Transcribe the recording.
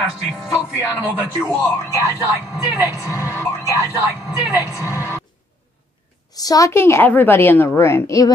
Nasty, filthy animal that you are! Yes, I did it! Yes, I did it! Shocking everybody in the room, even